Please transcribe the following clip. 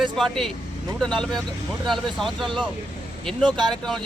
Congress party 140 సంవత్సరాల్లో ఎన్నో కార్యక్రమాలు.